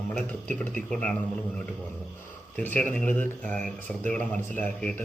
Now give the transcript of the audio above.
നമ്മളെ തൃപ്തിപ്പെടുത്തിക്കൊണ്ടാണ് നമ്മൾ മുന്നോട്ട് പോകുന്നത്. തീർച്ചയായിട്ടും നിങ്ങളിത് ശ്രദ്ധയോടെ മനസ്സിലാക്കിയിട്ട്.